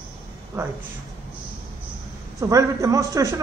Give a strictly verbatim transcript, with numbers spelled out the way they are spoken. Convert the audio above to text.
Right. So while we demonstration.